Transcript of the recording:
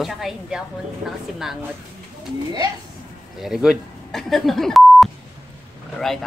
Tsaka hindi ako nakasimangot. Yes! Very good. Alright.